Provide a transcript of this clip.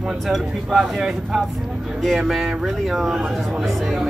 Want to tell the people out there hip hop? Yeah, man. Really, I just want to say, man.